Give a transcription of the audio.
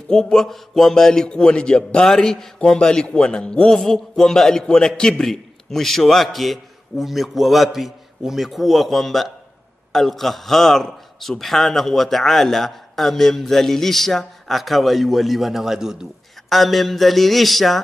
Mkubwa, kwamba alikuwa ni jabari, kwamba alikuwa na nguvu, kwamba alikuwa na kibri. Mwisho wake umekuwa wapi? Umekuwa kwamba Al-Qahhar subhanahu wa ta'ala amemdhalilisha akawa yuwaliwa na wadudu, amemdhalilisha.